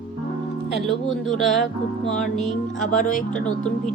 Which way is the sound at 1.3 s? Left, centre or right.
Centre.